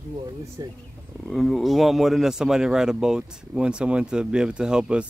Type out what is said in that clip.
We want more than just somebody to ride a boat. We want someone to be able to help us.